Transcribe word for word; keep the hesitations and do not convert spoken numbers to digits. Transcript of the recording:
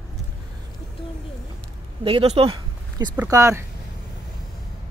देखिए दोस्तों किस प्रकार।